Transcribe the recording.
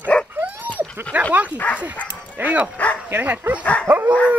Not walking. There you go. Get ahead.